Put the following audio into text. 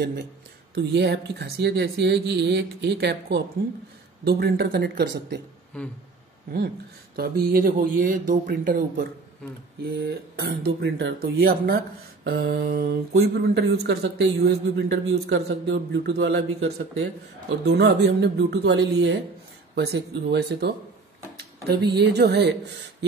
में। तो ये ऐप की खासियत ऐसी है कि एक ऐप को अपन दो प्रिंटर कनेक्ट कर सकते हैं। तो अभी ये देखो, ये दो प्रिंटर है ऊपर, ये दो प्रिंटर। तो ये अपना कोई भी प्रिंटर यूज कर सकते हैं, यूएसबी प्रिंटर भी यूज कर सकते हैं और ब्लूटूथ वाला भी कर सकते हैं। और दोनों अभी हमने ब्लूटूथ वाले लिए हैं वैसे तो। तभी ये जो है।